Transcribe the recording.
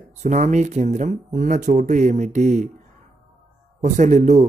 Tsunami కేంద్రం ఉన్న చోటు ఏమిటి? హొసలులు.